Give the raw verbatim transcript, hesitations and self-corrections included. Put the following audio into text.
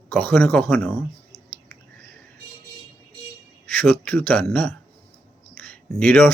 কখনো কখনো শত্রুতার না নিরস।